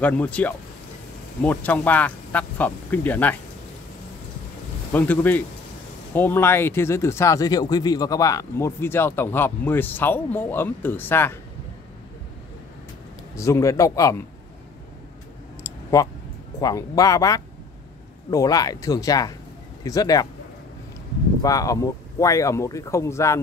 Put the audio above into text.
Gần 1 triệu một trong ba tác phẩm kinh điển này. Vâng thưa quý vị, hôm nay Thế giới Tử Sa giới thiệu quý vị và các bạn một video tổng hợp 16 mẫu ấm tử sa dùng để độc ẩm hoặc khoảng 3 bát đổ lại thường trà thì rất đẹp. Và ở một quay ở một cái không gian.